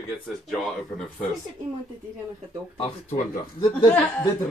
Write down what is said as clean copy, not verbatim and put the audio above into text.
Gets this jar opener first. Seker iemand het hier in gedokter. 820. Dit.